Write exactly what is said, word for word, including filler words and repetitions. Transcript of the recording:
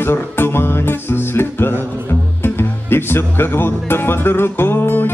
Взор туманится слегка, и все как будто под рукой.